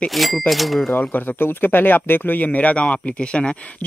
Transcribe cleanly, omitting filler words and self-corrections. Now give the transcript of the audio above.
पे 1 रुपये भी विड्रॉल कर सकते हो। उसके पहले आप देख लो, ये मेरा गांव एप्लीकेशन है।